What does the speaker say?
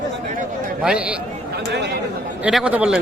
ভাই, এটা কত বললেন?